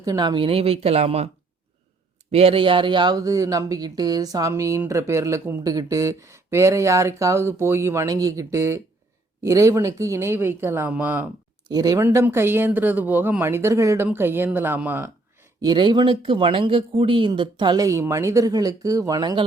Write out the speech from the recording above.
நாம் இணை வைக்கலாமா? வேற யாரையாவது நம்பிக்கிட்டு சாமின்ற பேரில் கும்பிட்டுக்கிட்டு வேற யாருக்காவது போய் வணங்கிக்கிட்டு இறைவனுக்கு இணை வைக்கலாமா? இறைவனிடம் கையேந்துறது போக மனிதர்களிடம் கையேந்தலாமா? இறைவனுக்கு வணங்கக்கூடிய இந்த தலை மனிதர்களுக்கு வணங்கலாம்.